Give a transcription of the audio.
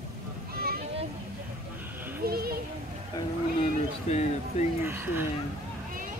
I don't understand a thing you're saying.